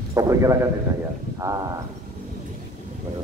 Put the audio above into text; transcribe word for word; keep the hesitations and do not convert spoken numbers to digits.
Kau perkirakan di saya. Ah.